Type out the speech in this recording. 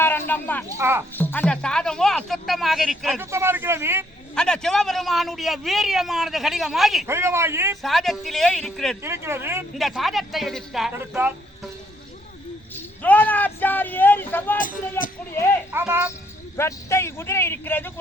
அந்த அம்மா. அந்த சாதமோ அசுத்தமாக இருக்கிறது. அசுத்தமா இருக்கிறது. அந்த சிவபெருமானுடைய வீரியமானது கலிகமாகி சாதத்திலே இருக்கிறது. இருக்கிறது. இந்த சாதத்தை எடுத்தார். எடுத்தார். துரோணாச்சாரி ஏறி சவாரி செய்யக்கூடிய ஆமாம். பெட்டை குதிரை இருக்கிறது.